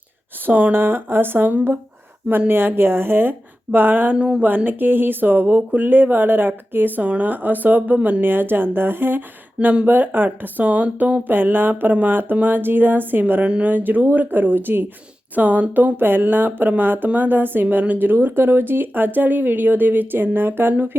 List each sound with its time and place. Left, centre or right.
0.4 s a woman's voice: right
4.2 s speech: right
4.4 s a woman's voice: right
13.4 s speech: right
13.7 s speech: right
15.4 s speech: right